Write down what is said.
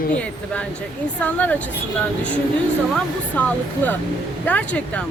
Niyetli bence. İnsanlar açısından düşündüğün zaman bu sağlıklı. Gerçekten.